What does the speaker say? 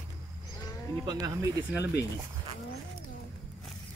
Ini Pak Ngah ambil di Sungai Lembing ni.